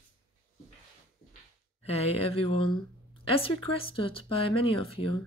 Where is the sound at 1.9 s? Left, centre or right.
Centre.